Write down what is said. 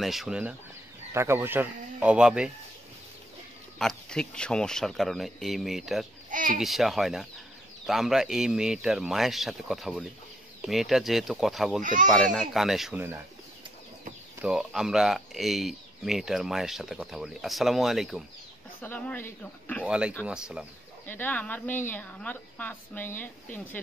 শুনে না। টাকা পয়সার অভাবে, আর্থিক সমস্যার কারণে এই মেয়েটার চিকিৎসা হয় না। তো আমরা এই মেয়েটার মায়ের সাথে কথা বলি। মেয়েটা যেহেতু কথা বলতে পারে না, কানে শুনে না, তো আমরা এই মেয়েটার মায়ের সাথে কথা বলি। আসসালামু আলাইকুম। আসসালামু আলাইকুম। ওয়ালাইকুম আসসালাম। এটা আমার মেয়ে, আমার 5 মেয়ে 3 ছেলে।